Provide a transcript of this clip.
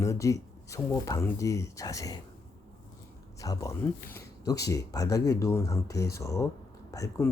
에너지 소모 방지 자세. 4번 역시 바닥에 누운 상태에서.